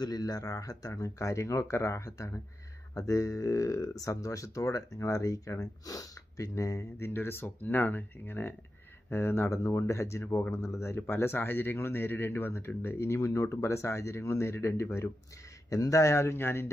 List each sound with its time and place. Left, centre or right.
0.0 s speech: left
15.7 s speech: left